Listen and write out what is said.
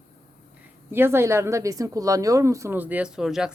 Yaz aylarında besin kullanıyor musunuz diye soracaksınız.